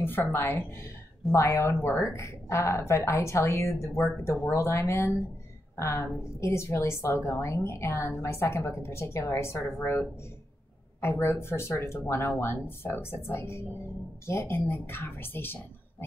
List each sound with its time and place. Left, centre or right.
0.0 s speech: left
1.3 s a woman's voice: left
11.0 s speech: left